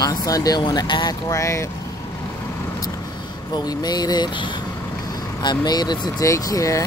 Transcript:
My son didn't want to act right, but we made it. I made it to daycare.